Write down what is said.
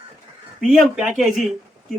PM package.